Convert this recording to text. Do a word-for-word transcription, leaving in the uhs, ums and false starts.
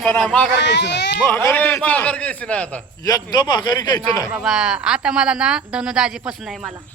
नाही, माघार घ्यायची नाही. माघारी घ्यायची नाही. माघार घ्यायची नाही आता. एकदा माघारी घ्यायचं नाही. बाबा, आता मला ना धनुदाजी पसंत आहे मला.